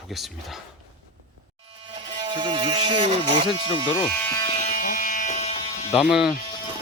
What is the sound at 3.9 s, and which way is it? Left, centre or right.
Speech, centre.